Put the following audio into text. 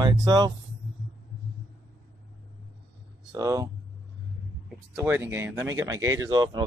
By itself. So it's the waiting game. Let me get my gauges off and all.